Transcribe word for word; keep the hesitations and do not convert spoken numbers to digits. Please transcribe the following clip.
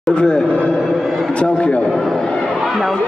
Live here in Tokyo. No.